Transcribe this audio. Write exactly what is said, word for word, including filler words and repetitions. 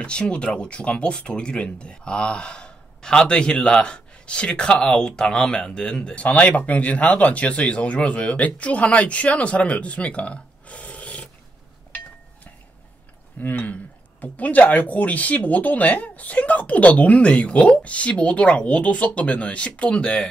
친구들하고 주간 보스 돌기로 했는데, 아, 하드힐라 실카 아웃 당하면 안 되는데. 사나이 박병진 하나도 안 취했어요. 이상 오지 말아줘요. 맥주 하나에 취하는 사람이 어디 있습니까? 음, 복분자 알코올이 십오 도네? 생각보다 높네 이거? 십오 도랑 오 도 섞으면은 십 도인데.